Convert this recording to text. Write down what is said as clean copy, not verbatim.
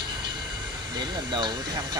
Đến lần đầu tham khảo.